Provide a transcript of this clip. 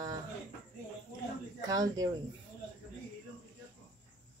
Calderi.